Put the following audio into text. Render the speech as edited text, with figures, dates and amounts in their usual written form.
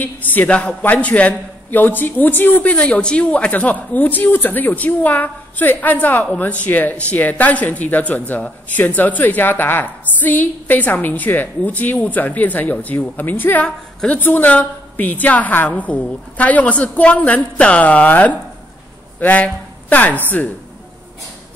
写的完全无机物变成有机物啊，讲错，无机物转成有机物啊。所以按照我们写单选题的准则，选择最佳答案 C 非常明确，无机物转变成有机物，很明确啊。可是猪呢比较含糊，它用的是光能等，对不对？但是。